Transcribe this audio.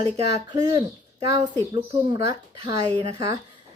ฬิกาคลื่น 90 ลูกทุ่งรักไทยนะคะ